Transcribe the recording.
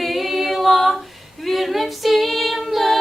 Вірним всім.